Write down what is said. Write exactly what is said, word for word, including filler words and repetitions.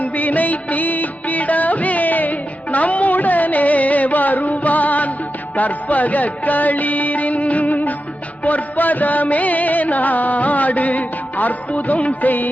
வினை தீக்கிடவே நம்முடனே வருவான். கற்பக களிரின் பொற்பதமே நாடு அற்புதம் செய்.